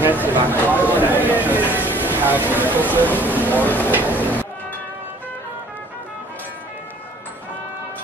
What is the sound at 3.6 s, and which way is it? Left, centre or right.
Speech, left.